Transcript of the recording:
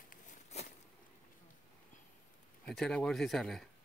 Echa el agua a ver si sale.